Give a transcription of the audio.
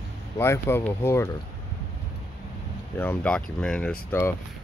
Life of a hoarder. Yeah, I'm documenting this stuff.